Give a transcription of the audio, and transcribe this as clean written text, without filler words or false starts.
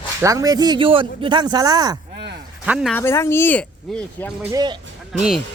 หลังเวทีอยู่ทางศาลา หันหน้าไปทางนี้ นี่เฉียงไปที่ นี่